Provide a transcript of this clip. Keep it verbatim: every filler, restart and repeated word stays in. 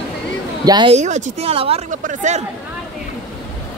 Ya se iba, Chistín, a la barra iba a aparecer.